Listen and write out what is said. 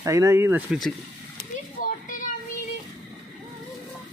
അതിനായി നശിപ്പിച്ച്.